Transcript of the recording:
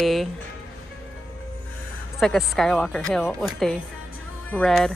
It's like a Skywalker hilt with a red.